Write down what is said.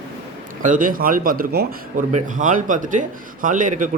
அதாவது ஹால் பார்த்துருக்கோம். ஒரு ஹால் பார்த்துட்டு ஹாலில் இருக்கக்கூடிய.